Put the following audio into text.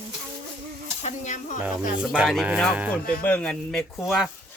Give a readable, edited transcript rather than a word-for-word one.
คันยามฮอด บ่าวมี สบายดีพี่น้อง คุณไปเบิ่งอันแม่ครัว